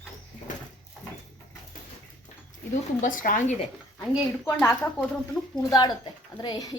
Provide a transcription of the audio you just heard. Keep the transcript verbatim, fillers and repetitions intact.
ಇದು ತುಂಬ ಸ್ಟ್ರಾಂಗ್ ಇದೆ. ಹಂಗೆ ಹಿಡ್ಕೊಂಡು ಹಾಕಕ್ಕೆ ಹೋದ್ರಂತೂ ಕುಣ್ದಾಡುತ್ತೆ. ಅಂದರೆ.